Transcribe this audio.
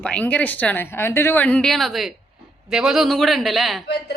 ഭയങ്കര ഇഷ്ടമാണ്. അവന്റെ ഒരു വണ്ടിയാണത്. ഇതേപോലത്തെ ഒന്നും കൂടെ ഉണ്ടല്ലേ?